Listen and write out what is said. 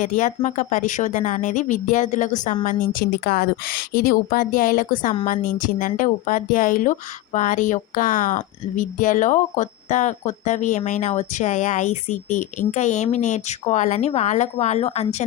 చర్యాత్మక పరిశోధన అనేది విద్యార్థులకు సంబంధించింది కాదు, ఇది ఉపాధ్యాయులకు సంబంధించింది. అంటే ఉపాధ్యాయులు వారి యొక్క విద్యలో కొత్త కొత్తవి ఏమైనా వచ్చాయా, ఐసీటీ ఇంకా ఏమి నేర్చుకోవాలని వాళ్ళకు వాళ్ళు అంచనా.